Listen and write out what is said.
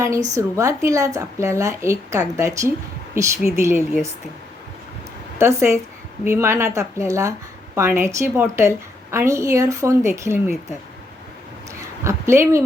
आणि सुरुवातीलाच आपल्याला एक कागदाची पिशवी दिलेली असते. तसेच विमानात आपल्याला पाण्याची बॉटल आणि इयरफोन देखील मिळतात. आपले.